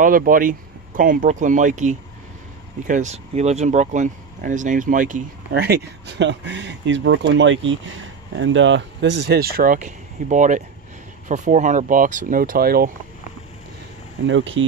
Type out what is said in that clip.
Other buddy, call him Brooklyn Mikey because he lives in Brooklyn and his name's Mikey, right? So he's Brooklyn Mikey, and this is his truck. He bought it for 400 bucks with no title and no key.